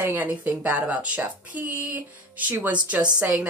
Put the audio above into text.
Anything bad about Chef Pii. She was just saying